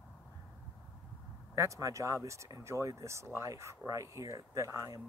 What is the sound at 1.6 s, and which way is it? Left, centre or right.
Speech, right.